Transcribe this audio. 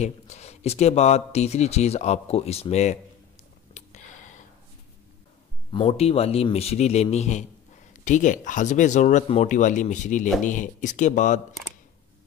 इसके बाद तीसरी चीज़ आपको इसमें मोटी वाली मिश्री लेनी है, ठीक है, हस्ब ज़रूरत मोटी वाली मिश्री लेनी है। इसके बाद।